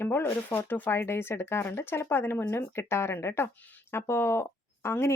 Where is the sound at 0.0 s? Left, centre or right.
Left.